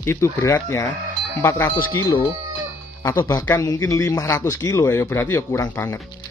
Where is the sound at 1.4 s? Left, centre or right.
Left.